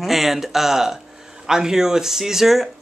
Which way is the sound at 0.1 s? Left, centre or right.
Centre.